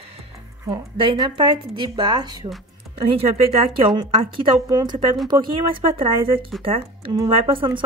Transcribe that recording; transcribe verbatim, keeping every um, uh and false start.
Ó, daí na parte de baixo, a gente vai pegar aqui, ó, um, aqui tá o ponto, você pega um pouquinho mais pra trás aqui, tá? Não vai passando só.